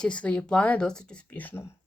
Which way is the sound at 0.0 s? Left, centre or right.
Centre.